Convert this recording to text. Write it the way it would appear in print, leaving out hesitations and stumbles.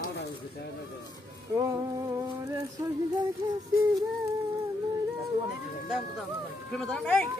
ওরে সহিয়া গেছি রে।